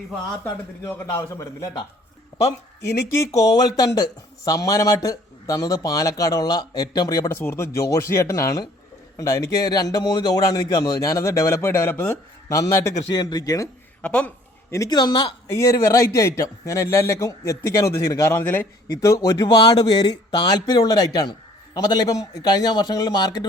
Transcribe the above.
ഈ ഭാഗത്തായിട്ട് തിരിഞ്ഞു നോക്കേണ്ട ആവശ്യം വരുന്നില്ല കേട്ടാ. അപ്പം എനിക്ക് ഈ കോവൽത്തണ്ട് സമ്മാനമായിട്ട് തന്നത് പാലക്കാടുള്ള ഏറ്റവും പ്രിയപ്പെട്ട സുഹൃത്ത് ജോഷിയേട്ടനാണ്. കണ്ടാ, എനിക്ക് 2-3 ചോടാണ് എനിക്ക് തന്നത്. ഞാനത് ഡെവലപ്പ് ചെയ്ത് നന്നായിട്ട് കൃഷി ചെയ്തുകൊണ്ടിരിക്കുകയാണ്. അപ്പം എനിക്ക് തന്ന ഈ ഒരു വെറൈറ്റി ഐറ്റം ഞാൻ എല്ലാവരിലേക്കും എത്തിക്കാൻ ഉദ്ദേശിക്കുന്നത്. കാരണം വെച്ചാൽ ഇത് ഒരുപാട് പേര് താല്പര്യമുള്ളൊരു ഐറ്റമാണ്. മാത്രമല്ല ഇപ്പം കഴിഞ്ഞ വർഷങ്ങളിൽ മാർക്കറ്റ്.